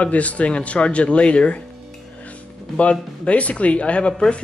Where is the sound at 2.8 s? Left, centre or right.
Left.